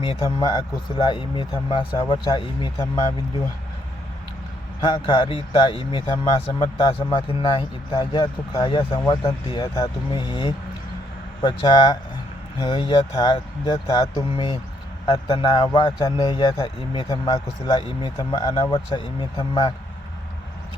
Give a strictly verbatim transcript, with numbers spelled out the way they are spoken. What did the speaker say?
เม ธัมมา อกุสลา อิเม ธัมมา สาวัชชา อิเม ธัมมา วิญญูหะคะริตา อิเม ธัมมา สมัตตา สมาทินนา หิตายะ ทุกขายะ สังวัตตันติ อัฏฐาตุมเห ปชาเหยยถายถาตุมเม อัตตนาวะชะเนยยะถะ อิเม ธัมมา กุสลา อิเม ธัมมา อนวัชชา อิเม ธัมมา